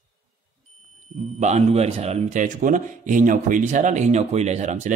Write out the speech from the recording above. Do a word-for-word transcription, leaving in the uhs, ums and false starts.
በአንዱ ጋር ይሰራል። የሚታያችሁ ከሆነ ይሄኛው coil ይሰራል፣ ይሄኛው coil አይሰራም።